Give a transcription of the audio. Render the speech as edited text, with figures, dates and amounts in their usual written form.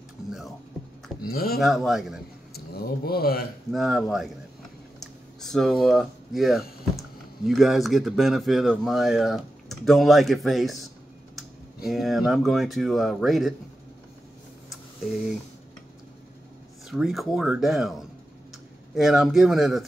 No. No? Not liking it. Oh boy. Not liking it. So, yeah. You guys get the benefit of my don't like it face. And I'm going to rate it a 3/4 down. And I'm giving it a